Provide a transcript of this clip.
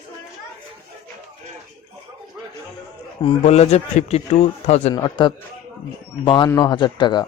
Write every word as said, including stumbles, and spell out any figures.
বললো যে fifty two thousand, অর্থাৎ বাহান্ন হাজার টাকা।